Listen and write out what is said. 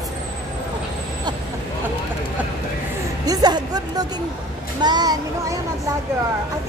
This is a good-looking man. You know, I am a vlogger. I think.